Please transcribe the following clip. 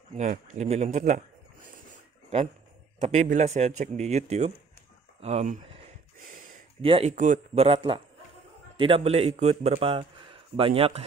Nah, lebih lembut lah, kan? Tapi bila saya cek di YouTube, dia ikut berat lah. Tidak boleh ikut berapa banyak.